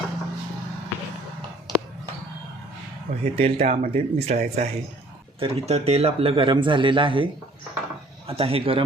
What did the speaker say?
हे तेल त्यामध्ये मिसळायचं आहे. तर इथं तेल आपलं गरम झालेलं आहे. आता हे गरम.